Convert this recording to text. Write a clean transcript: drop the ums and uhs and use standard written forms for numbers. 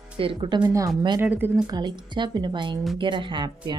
ചെറുക്കുട്ടൻ പിന്നെ അമ്മയുടെ അടുത്തിരുന്ന് കളിച്ചാൽ പിന്നെ ഭയങ്കര ഹാപ്പിയാണ്.